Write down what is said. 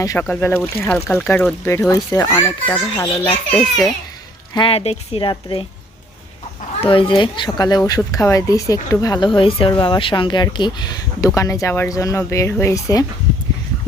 সকালবেলা উঠে হালকা হালকা রোদ বের হয়েছে, অনেকটা ভালো লাগতেছে। হ্যাঁ দেখছি রাত্রে। তো এই যে সকালে ওষুধ খাওয়াই দিয়েছি, একটু ভালো হয়েছে। ওর বাবার সঙ্গে আর কি দোকানে যাওয়ার জন্য বের হয়েছে।